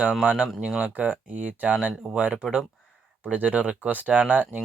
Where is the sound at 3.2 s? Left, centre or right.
Right.